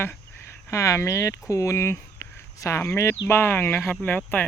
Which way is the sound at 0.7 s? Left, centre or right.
Left.